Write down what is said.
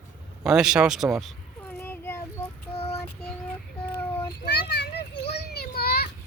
অনেক সাহস তোমার। আমি ফুল নিব।